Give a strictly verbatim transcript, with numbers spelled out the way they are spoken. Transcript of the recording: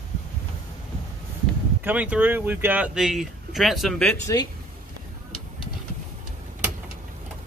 Coming through, we've got the transom bench seat.